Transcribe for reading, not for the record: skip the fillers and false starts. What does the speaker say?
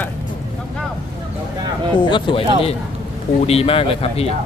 ภูก็สวยนะนี่ภูดีมากเลยครับพี่